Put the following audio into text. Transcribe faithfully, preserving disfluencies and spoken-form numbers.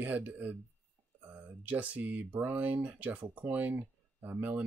We had uh, uh, Jesse Brine, Jeff Aucoin, uh, Melanie.